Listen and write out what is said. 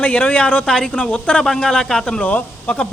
26వ తారీఖున ఉత్తర బంగాళాఖాతంలో ఒక